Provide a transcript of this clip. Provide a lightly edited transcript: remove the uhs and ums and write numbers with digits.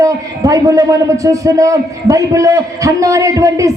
బైబిల్లో మనము చూస్తున్నాం. బైబిల్లో హన్నా అనేటువంటి.